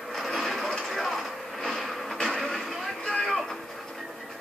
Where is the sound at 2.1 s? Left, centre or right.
Centre.